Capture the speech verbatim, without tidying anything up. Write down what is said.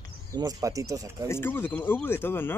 Unos patitos acá. Es que hubo de, como, hubo de todo, ¿no?